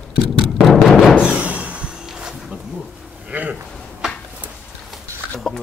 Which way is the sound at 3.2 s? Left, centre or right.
Right.